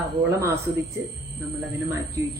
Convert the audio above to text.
ആവോളം ആസ്വദിച്ച് നമ്മളതിനെ മാറ്റി വയ്ക്കും.